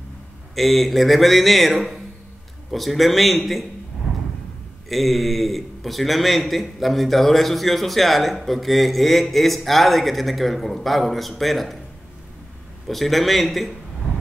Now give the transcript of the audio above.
Le debe dinero, posiblemente la administradora de subsidios sociales, porque es ADE que tiene que ver con los pagos, no es Supérate. Posiblemente.